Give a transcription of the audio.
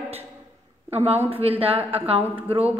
Amount will the account grow?